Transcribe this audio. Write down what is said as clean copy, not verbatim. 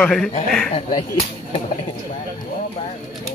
Lấy.